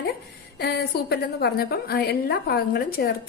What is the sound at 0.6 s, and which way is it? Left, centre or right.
A woman's voice, left.